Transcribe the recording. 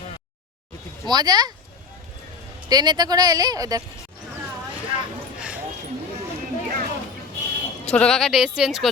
মজা ট্রেনেতে করে এলে। ওই দেখ ছোট কাকা ড্রেস চেঞ্জ।